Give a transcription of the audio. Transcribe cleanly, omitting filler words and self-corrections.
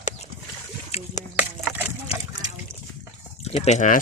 จะไปหา